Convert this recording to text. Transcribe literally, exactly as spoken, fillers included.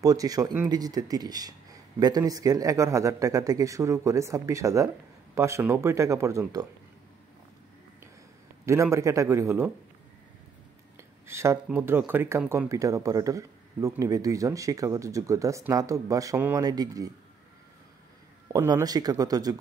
পঁচিশ ও ইংরেজিতে তিরিশ। বেতন স্কেল এগারো হাজার টাকা থেকে শুরু করে ছাব্বিশ হাজার পাঁচশো নব্বই টাকা পর্যন্ত। দুই নম্বর ক্যাটাগরি হলো ষাট মুদ্রাক্ষরিক cum computer operator, লোক নিবে দুইজন। শিক্ষাগত যোগ্যতা স্নাতক বা সমমানের ডিগ্রি। অন্যান্য শিক্ষাগত যোগ্যতা।